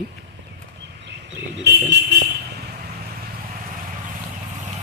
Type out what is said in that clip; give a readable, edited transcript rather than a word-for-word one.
এই যে দেখেন।